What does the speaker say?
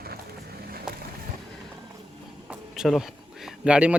चलो, गाडीमध्ये.